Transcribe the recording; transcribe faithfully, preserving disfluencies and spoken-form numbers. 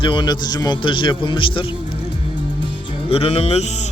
Oynatıcı montajı yapılmıştır. Ürünümüz.